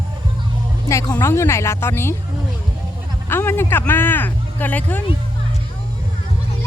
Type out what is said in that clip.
ไหนของน้องอยู่ไหนล่ะตอนนี้ เอ้ามันยังกลับมา เกิดอะไรขึ้น?